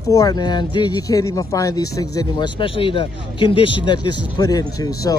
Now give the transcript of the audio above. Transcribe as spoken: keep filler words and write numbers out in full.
Four, man, dude, you can't even find these things anymore, especially the condition that this is put into. So.